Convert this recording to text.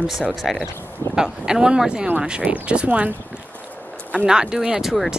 I'm so excited. Oh, and one more thing I want to show you. Just one. I'm not doing a tour.